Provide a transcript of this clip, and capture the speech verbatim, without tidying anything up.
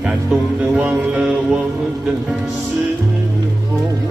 感动的忘了我的时候。